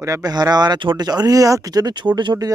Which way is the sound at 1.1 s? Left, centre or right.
Right.